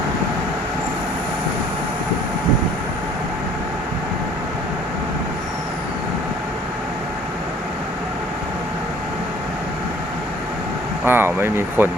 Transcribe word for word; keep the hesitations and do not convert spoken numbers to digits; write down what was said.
อ้าว ไม่มีคน